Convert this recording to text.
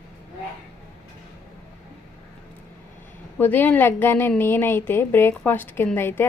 ఉదయం లెగ్గానే నేనైతే బ్రేక్ఫాస్ట్ కింద అయితే